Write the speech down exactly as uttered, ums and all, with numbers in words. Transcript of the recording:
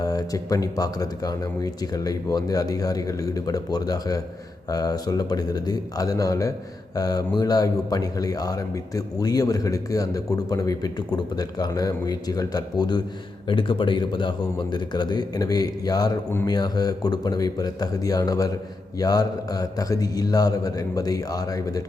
Check பண்ணி பார்க்குறதுக்கான முயற்சிகளில் இப்போ வந்து அதிகாரிகள் ஈடுபட போகிறதாக சொல்லப்படுகிறது. அதனால் மீளாய்வு பணிகளை ஆரம்பித்து உரியவர்களுக்கு அந்த கொடுப்பனவை பெற்றுக் கொடுப்பதற்கான முயற்சிகள் தற்போது எடுக்கப்பட இருப்பதாகவும் வந்திருக்கிறது. எனவே யார் உண்மையாக கொடுப்பனவை பெற தகுதியானவர், யார் தகுதி இல்லாதவர் என்பதை ஆராய்வதற்கு.